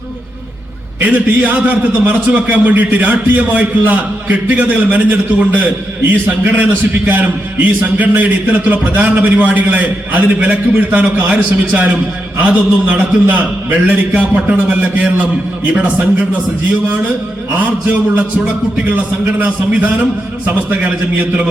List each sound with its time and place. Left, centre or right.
0.9 s a man's voice: right
17.6 s a man's voice: right
19.4 s a man's voice: right